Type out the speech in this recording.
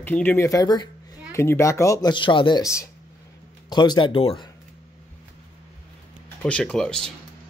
Can you do me a favor? Yeah. Can you back up? Let's try this. Close that door. Push it closed.